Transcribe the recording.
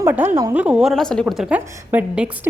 But நான் உங்களுக்கு ஓரலாக சொல்லி கொடுத்துருக்கேன். But next